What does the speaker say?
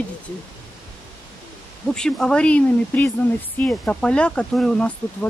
Видите? В общем, аварийными признаны все тополя, которые у нас тут во